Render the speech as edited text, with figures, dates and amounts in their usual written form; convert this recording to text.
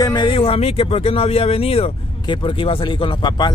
Me dijo a mí que por qué no había venido, que porque iba a salir con los papás.